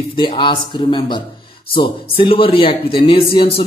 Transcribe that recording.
If they ask, remember. So silver react with NaCN solution.